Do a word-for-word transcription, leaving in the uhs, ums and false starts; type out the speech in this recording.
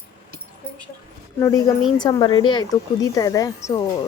ನೋಡಿ, ಈಗ ಮೀನು ಸಾಂಬಾರು ರೆಡಿ ಆಯಿತು, ಕುದೀತಾ ಇದೆ. ಸೊ.